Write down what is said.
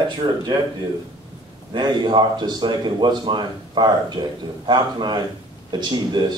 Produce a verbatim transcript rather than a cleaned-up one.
That's your objective. Now you have to thinking, what's my fire objective? How can I achieve this?